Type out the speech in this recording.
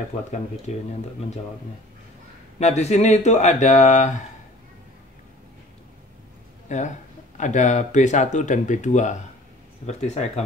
Buatkan videonya untuk menjawabnya. Nah, di sini itu ada ya, ada B1 dan B2 seperti saya.